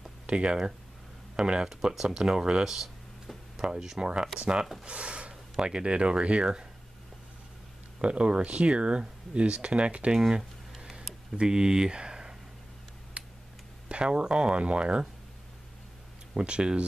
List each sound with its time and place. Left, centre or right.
0.3 s speech: right
1.7 s speech: centre
2.6 s speech: centre
8.0 s speech: right
11.3 s speech: centre
13.2 s tick-tock: right
13.8 s speech: right
16.3 s speech: right